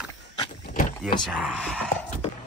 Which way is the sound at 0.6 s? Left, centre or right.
Left.